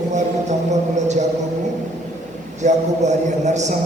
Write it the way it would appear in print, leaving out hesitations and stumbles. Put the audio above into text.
కుమారుడు తంబాకుల జాకోబు, జాకోబు భార్య నర్సమ్మ.